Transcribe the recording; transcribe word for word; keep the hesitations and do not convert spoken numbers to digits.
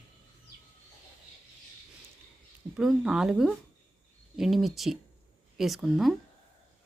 ఇప్పుడు నాలుగు ఎండుమిర్చి వేసుకుందాం.